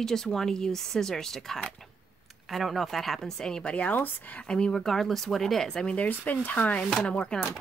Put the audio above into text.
Just want to use scissors to cut. I don't know if that happens to anybody else. I mean, regardless what it is. I mean, there's been times when I'm working on a